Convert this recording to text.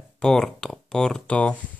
Porto, Porto.